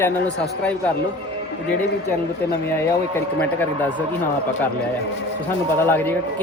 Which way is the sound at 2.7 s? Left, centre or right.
Centre.